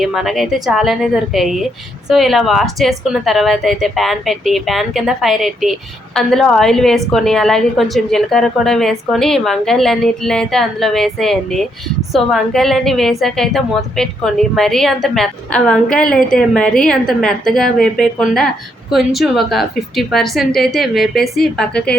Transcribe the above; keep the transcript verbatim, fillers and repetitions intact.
మనకైతే చాలానే దొరికాయి. సో ఇలా వాష్ చేసుకున్న తర్వాత అయితే ప్యాన్ పెట్టి, ప్యాన్ కింద ఫైర్ ఎట్టి, అందులో ఆయిల్ వేసుకొని, అలాగే కొంచెం జీలకర్ర కూడా వేసుకొని వంకాయలన్నిటిని అయితే అందులో వేసేయండి. సో వంకాయలన్నీ వేసాకైతే మూత పెట్టుకోండి. మరీ అంత మెత్త ఆ వంకాయలు అయితే మరీ అంత మెత్తగా వేపేయకుండా కొంచెం ఒక ఫిఫ్టీ పర్సెంట్ అయితే వేపేసి పక్కకి.